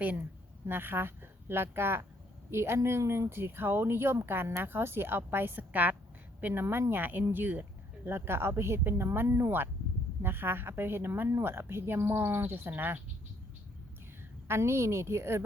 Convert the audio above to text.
เป็นนะคะ แล้วก็อีกอันนึงที่เขานิยมกันนะ เขาสิเอาไปสกัดเป็นน้ำมันหญ้าเอ็นยืด แล้วก็เอาไปเฮ็ดเป็นน้ำมันนวดนะคะ เอาไปเฮ็ดน้ำมันนวด เอาไปเฮ็ดยาหม่องจั่งซั้นนะ อันนี้นี่ที่เอิ้น